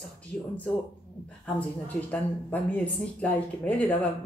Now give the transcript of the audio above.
Doch die und so. Haben sich natürlich dann bei mir jetzt nicht gleich gemeldet, aber